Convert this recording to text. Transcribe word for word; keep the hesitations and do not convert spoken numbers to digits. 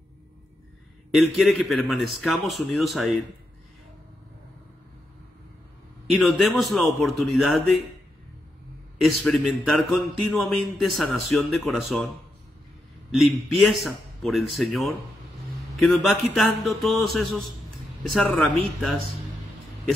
Él quiere que permanezcamos unidos a Él y nos demos la oportunidad de experimentar continuamente sanación de corazón, limpieza por el Señor, que nos va quitando todos esos, esas ramitas.